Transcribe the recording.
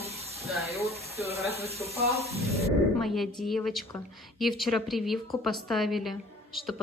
Да, и вот все, раз выступал. Моя девочка. Ей вчера прививку поставили, чтобы